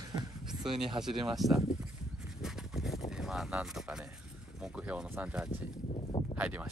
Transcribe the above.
普通に走りました。で、まあなんとかね、目標の38入りました。